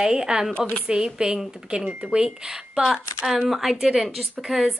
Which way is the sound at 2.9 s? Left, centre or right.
Centre.